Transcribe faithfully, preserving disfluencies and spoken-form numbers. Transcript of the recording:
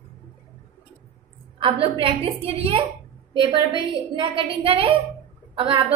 आप लोग प्रैक्टिस कीजिए, पेपर पे ही नेक कटिंग करें। अगर आप लोग।